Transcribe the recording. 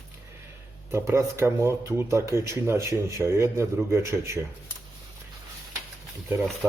Ta praska mŏ tu take trzi naciyńcia. Jedne, drugie, trzecie. I teroz